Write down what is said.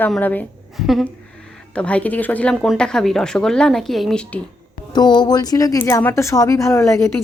কামড়াবে। তো ভাইকে জিজ্ঞেস করছিলাম কোনটা খাবি, রসগোল্লা নাকি এই মিষ্টি? তো ও বলছিল কি যে আমার তো সবই ভালো লাগে, তুই।